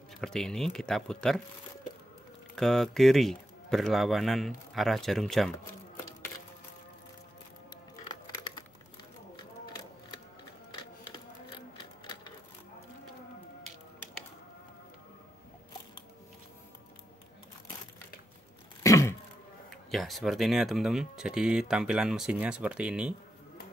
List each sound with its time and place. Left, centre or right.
0.2 s speech: centre
2.5 s speech: centre
8.0 s a sound: centre
18.8 s throat clearing: centre
19.7 s speech: centre